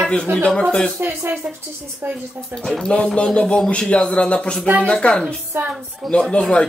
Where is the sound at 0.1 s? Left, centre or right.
Left.